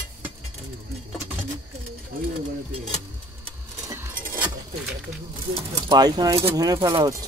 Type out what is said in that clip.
পায়খানাই তো ভেঙে ফেলা হচ্ছে।